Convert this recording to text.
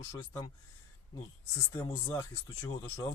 щось там, ну, систему захисту, чого-то, що. А.